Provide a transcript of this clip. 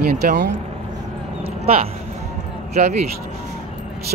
E então, pá, já viste?